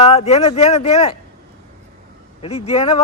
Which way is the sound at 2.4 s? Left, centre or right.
Left.